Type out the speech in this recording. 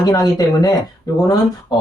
확인하기 때문에 요거는